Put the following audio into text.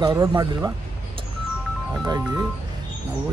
Road ಮಾಡಲಿಲ್ವಾ? ಹಾಗಾಗಿ ನಾವು.